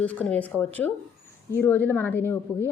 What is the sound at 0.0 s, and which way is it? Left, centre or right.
A woman's voice, centre.